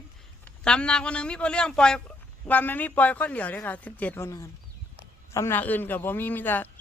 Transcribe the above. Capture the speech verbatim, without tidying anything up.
สำนักวันหนึ่งมีพอเรื่องปล่อยว่ามันมีปล่อยคนเดียวเด้อค่ะสิบเจ็ดวันหนึ่ง สำนักอื่นก็บ่มีมีแต่